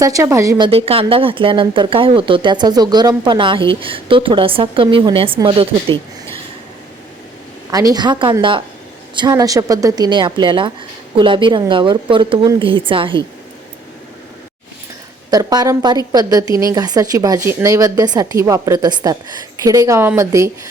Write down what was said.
घासाच्या भाजीमध्ये कांदा घातल्यानंतर काय होतं, त्याचा जो गरमपणा आहे तो थोडासा कमी होण्यास मदत होते. आणि हा कांदा छान अशा पद्धतीने आपल्याला गुलाबी रंगावर परतवून घ्यायचा आहे. तर पारंपरिक पद्धतीने घासाची भाजी नैवेद्यासाठी वापरत असतात खेडेगावामध्ये.